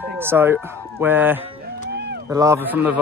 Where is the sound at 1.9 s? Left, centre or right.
Right.